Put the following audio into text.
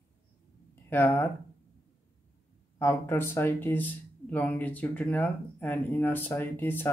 Here outer side is longitudinal and inner side is